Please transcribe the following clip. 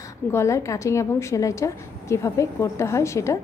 গলার কাটিং এবং সেলাইটা কীভাবে করতে হয় সেটা।